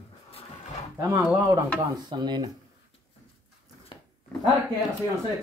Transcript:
Tämän laudan kanssa, niin tärkeä asia on se, että